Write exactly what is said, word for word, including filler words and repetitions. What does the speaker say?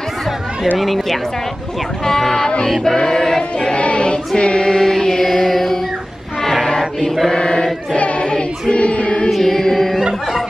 You have anything? Yeah. Yeah. Happy birthday to you. Happy birthday to you.